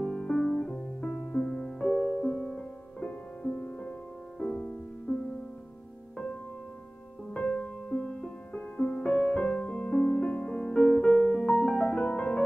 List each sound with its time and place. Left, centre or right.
0.0 s music: centre
5.1 s music: left
7.3 s music: left